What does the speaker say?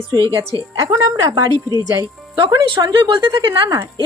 হয়ে গেছে, এখন আমরা বাড়ি ফিরে যাই। তখনই সঞ্জয় বলতে থাকে, না না,